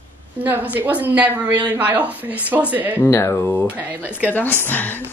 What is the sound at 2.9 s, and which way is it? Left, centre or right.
Speech, left.